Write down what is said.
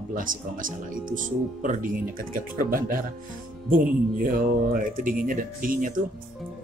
Sih kalau nggak salah. Itu super dinginnya ketika keluar bandara, boom, yo, itu dinginnya. Dan dinginnya tuh